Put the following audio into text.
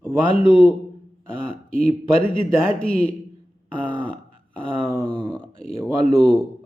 వాళ్ళు ఈ పరిధి దాటి వాళ్ళు.